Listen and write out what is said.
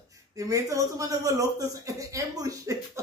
Die mense wil sommer nou beloftes ambush.